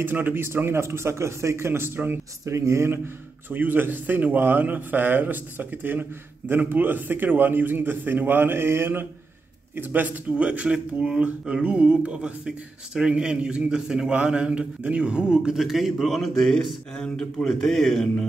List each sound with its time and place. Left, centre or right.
0.0 s a man's voice: right
3.4 s a man's voice: right; by 18.2 s centre